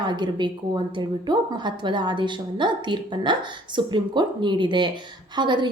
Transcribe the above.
ಆಗಿರಬೇಕು ಅಂತೇಳ್ಬಿಟ್ಟು ಮಹತ್ವದ ಆದೇಶವನ್ನು, ತೀರ್ಪನ್ನು ಸುಪ್ರೀಂ ಕೋರ್ಟ್ ನೀಡಿದೆ. ಹಾಗಾದರೆ.